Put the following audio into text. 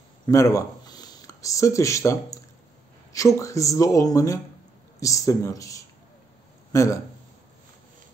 Merhaba. Satışta çok hızlı olmanı istemiyoruz. Neden?